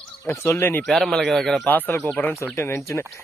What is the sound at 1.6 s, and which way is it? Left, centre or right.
Speech, left.